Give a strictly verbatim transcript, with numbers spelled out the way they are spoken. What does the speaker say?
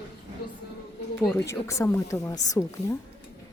Поруч оксамитова сукня.